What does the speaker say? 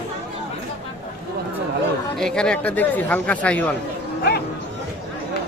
এখানে একটা দেখছি হালকা শাহিওয়াল।